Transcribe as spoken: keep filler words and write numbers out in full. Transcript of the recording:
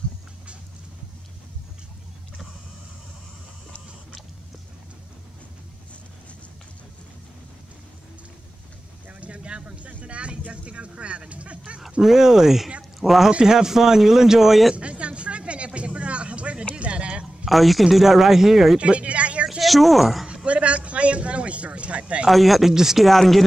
So we come down from Cincinnati just to go crabbing. Really? Yep. Well, I hope you have fun. You'll enjoy it. And some shrimping if we can figure out where to do that at. Oh, you can do that right here. Can you do that here too? Sure. What about clams and oysters type thing? Oh, you have to just get out and get